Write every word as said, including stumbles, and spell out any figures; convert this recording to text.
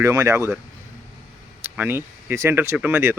व्हिडिओमध्ये अगोदर. आणि हे सेंट्रल शिफ्टमध्ये येतो.